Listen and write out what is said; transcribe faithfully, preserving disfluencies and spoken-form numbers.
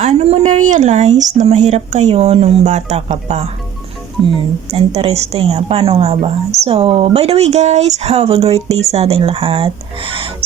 Paano mo na-realize na mahirap kayo nung bata ka pa? Hmm, interesting ah. Paano nga ba? So, by the way guys, have a great day sa ating lahat.